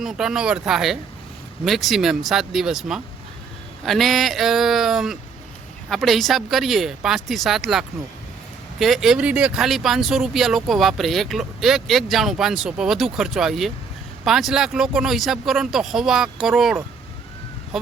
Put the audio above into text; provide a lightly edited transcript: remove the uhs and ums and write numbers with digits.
Turnover થાય maximum 7 દિવસમાં. અને આપણે હિસાબ કરીએ 5થી 7 લાખનો કે એવરી ડે ખાલી 500 રૂપિયા લોકો વાપરે, એક જાણું 500, પણ વધુ ખર્ચો આવીએ. 5 લાખ લોકોનો હિસાબ કરો ને તો 1.25 કરોડ.